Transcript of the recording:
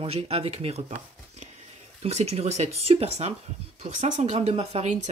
Manger avec mes repas. Donc c'est une recette super simple. Pour 500 g de ma farine, ça